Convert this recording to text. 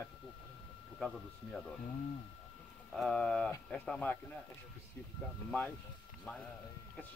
Por causa do semeador. Esta máquina é específica mais.